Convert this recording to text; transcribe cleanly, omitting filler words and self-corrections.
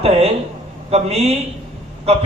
आहे का मी?